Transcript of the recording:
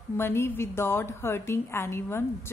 money without hurting anyone.